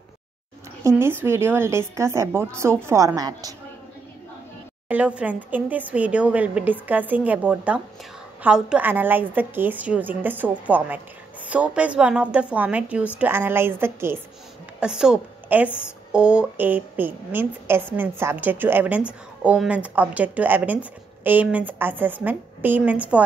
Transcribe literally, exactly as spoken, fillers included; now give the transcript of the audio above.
In this video, we'll discuss about SOAP format. Hello friends, in this video we'll be discussing about the how to analyze the case using the SOAP format. SOAP is one of the format used to analyze the case. A SOAP, S O A P, means S means subjective evidence, O means objective evidence, A means assessment, P means for.